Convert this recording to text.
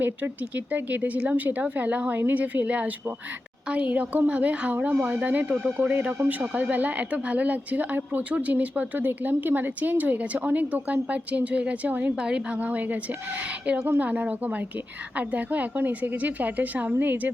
মেট্রোর টিকিটটা কেটেছিলাম, সেটাও ফেলা হয়নি যে ফেলে আসবো। আর এরকমভাবে হাওড়া ময়দানে টোটো করে এরকম সকালবেলা এত ভালো লাগছিলো। আর প্রচুর জিনিসপত্র দেখলাম কি মানে চেঞ্জ হয়ে গেছে, অনেক দোকানপাট চেঞ্জ হয়ে গেছে, অনেক বাড়ি ভাঙা হয়ে গেছে, এরকম নানা রকম আর কি। আর দেখো এখন এসে গেছি ফ্ল্যাটের সামনে, এই যে।